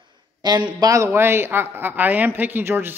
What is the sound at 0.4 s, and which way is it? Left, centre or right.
Speech, right.